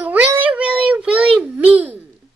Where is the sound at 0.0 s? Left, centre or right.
Right.